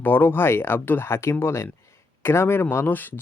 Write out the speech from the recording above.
বড় ভাই আব্দুল হাকিম বলেন, গ্রামের মানুষ।